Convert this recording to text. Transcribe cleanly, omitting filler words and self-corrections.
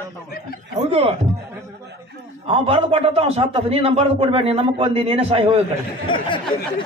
ಹೌದು. ಅವ ಬರೆದು ಕೊಟ್ಟತ್ತ, ಅವ ಸತ್ತದ. ನೀ ನಮ್ಮ ಬರೆದು ಕೊಡ್ಬೇಡ, ನೀ ನಮಕ್ ಒಂದಿ ನೀನೇ ಸಾಯಿ ಹೋಗಿ ಕಡೆ.